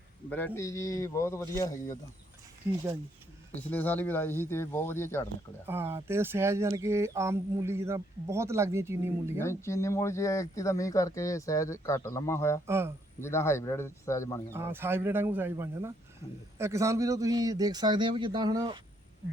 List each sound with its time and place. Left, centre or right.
0.3 s speech: centre
3.7 s speech: centre
5.6 s speech: centre
9.4 s speech: centre
12.6 s speech: centre
13.2 s speech: centre
14.5 s speech: centre